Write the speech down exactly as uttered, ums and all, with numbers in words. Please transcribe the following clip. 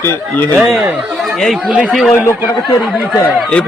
ইয়ে হয়ে এই, এই পুলিশই ওই লোকটাকে তেড়িয়ে দিয়েছে। এই।